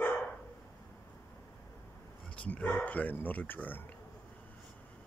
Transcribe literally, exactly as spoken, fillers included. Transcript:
It's an aeroplane, not a drone.